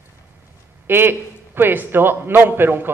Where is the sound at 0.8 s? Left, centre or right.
Right.